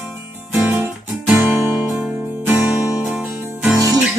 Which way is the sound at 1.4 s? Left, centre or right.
Right.